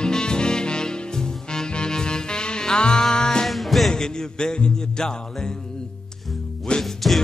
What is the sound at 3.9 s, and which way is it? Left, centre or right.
Music, left.